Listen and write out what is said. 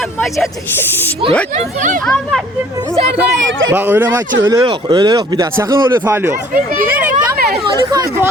Maça Evet. Bak öyle maç öyle yok. Öyle yok bir daha. Sakın öyle faul yok. Bilerek yapmadım Haluk abi.